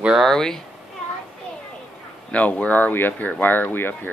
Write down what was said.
Where are we? No, where are we up here? Why are we up here?